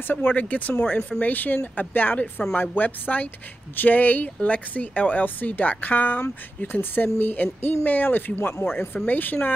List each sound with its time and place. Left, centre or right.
0.0 s speech: left